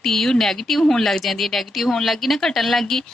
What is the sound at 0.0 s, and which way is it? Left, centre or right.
Speech, centre.